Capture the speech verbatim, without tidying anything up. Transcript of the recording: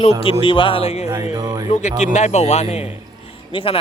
ลูกกินดีวะอะไรเงี้ยลูกจะกินได้เปล่าวะเนี่ย นี่ขนาด